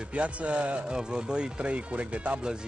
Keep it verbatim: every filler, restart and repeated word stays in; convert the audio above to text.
Piață, vreo doi trei cu rec de tablă.